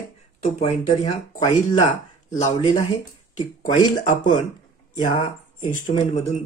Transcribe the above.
तो पॉइंटर ह्या कॉईलला लावलेला आहे. ती कॉईल आपण या इन्स्ट्रुमेंटमधून.